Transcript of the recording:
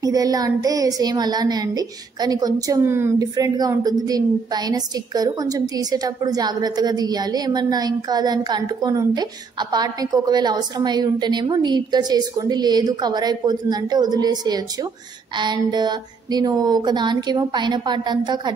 ఇది ఎలా అంటే సేమ్ అలానే అండి, కానీ కొంచెం డిఫరెంట్గా ఉంటుంది. దీనిపైన స్టిక్కరు కొంచెం తీసేటప్పుడు జాగ్రత్తగా తీయాలి. ఏమన్నా ఇంకా దానికి అంటుకొని ఉంటే ఆ పార్ట్ మీకు ఒకవేళ అవసరం అయి ఉంటేనేమో నీట్గా చేసుకోండి, లేదు కవర్ అయిపోతుందంటే వదిలేసేయచ్చు. అండ్ నేను ఒకదానికేమో పైన పార్ట్ అంతా కట్